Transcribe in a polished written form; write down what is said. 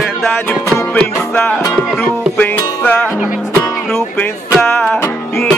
Liberdade pro pensar, pro pensar, pro pensar.